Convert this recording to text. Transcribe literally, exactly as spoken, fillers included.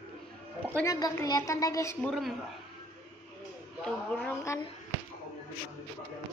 Pokoknya gak kelihatan dah guys, burem. Tuh burem kan.